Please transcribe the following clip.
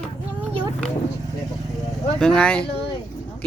ยังไม่หยุด เป็นไง เลย